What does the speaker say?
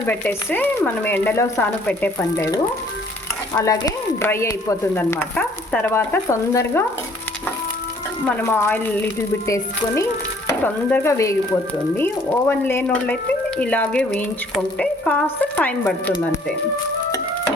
పెట్టేస్తే మనం ఎండలో సాను పెట్టే పని లేదు, అలాగే డ్రై అయిపోతుంది అనమాట. తర్వాత తొందరగా మనం oil little bit వేసుకొని తొందరగా వేగిపోతుంది. ఓవెన్ లేని వాళ్ళైతే ఇలాగే వేయించుకుంటే కాస్త టైం పడుతుంది అంతే.